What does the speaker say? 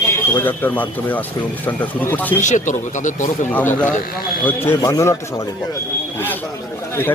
শোভাযাত্রার মাধ্যমে আজকের অনুষ্ঠানটা শুরু করছি। কিসের তরফে, কাদের তরফে মূলত? আমরা হচ্ছে বান্ধনাট্য সমাজের পক্ষে। এখানে।